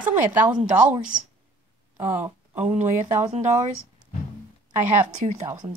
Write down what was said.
It's only $1,000. Oh, only $1,000? I have $2,000.